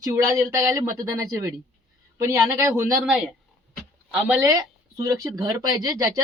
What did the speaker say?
चिवडा दिलता काय मतदानाच्या वेळी, पण यानं काय होणार नाही. आम्हाला सुरक्षित घर पाहिजे ज्याच्यात.